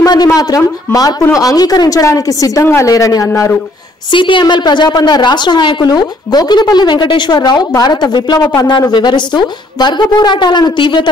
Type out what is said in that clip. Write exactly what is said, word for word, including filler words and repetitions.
మంది మాత్రం మార్పును అంగీకరించడానికి సిద్ధంగా లేరని అన్నారు. సిపిఎంఎల్ ప్రజాపంథా రాష్ట్ర నాయకులు గోకినపల్లి వెంకటేశ్వరరావు భారత విప్లవ పందాను వివరిస్తూ వర్గ పోరాటాలను తీవ్రత.